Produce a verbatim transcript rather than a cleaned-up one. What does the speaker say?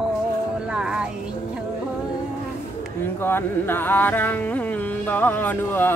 Lại con arang bo nưa.